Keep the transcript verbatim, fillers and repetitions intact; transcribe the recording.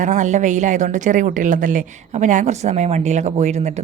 കാരണം നല്ല വെയിലായതുകൊണ്ട് ചെറിയ കുട്ടികളുള്ളതല്ലേ. അപ്പോൾ ഞാൻ കുറച്ച് സമയം വണ്ടിയിലൊക്കെ പോയിരുന്നിട്ട്.